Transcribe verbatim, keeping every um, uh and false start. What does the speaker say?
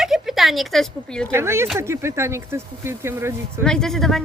Takie pytanie, kto jest pupilkiem? No jest takie pytanie, kto jest pupilkiem rodziców. No i zdecydowanie.